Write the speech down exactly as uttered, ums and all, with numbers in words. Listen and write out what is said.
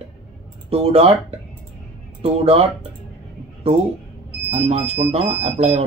two dot two dot two అని మార్చుకుంటాం. Apply.